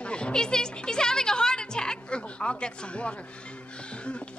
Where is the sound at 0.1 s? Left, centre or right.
Left.